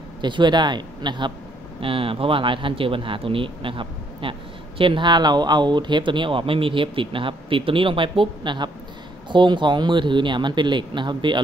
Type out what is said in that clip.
จะช่วยได้นะครับ เพราะว่าหลายท่านเจอปัญหาตรงนี้นะครับเนี่ยเช่นถ้าเราเอาเทปตัวนี้ออกไม่มีเทปติดนะครับ ติดตัวนี้ลงไปปุ๊บนะครับ โครงของมือถือเนี่ยมันเป็นเหล็กนะครับเป็นอ